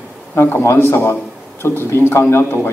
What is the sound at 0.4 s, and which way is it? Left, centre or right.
A man's voice, left.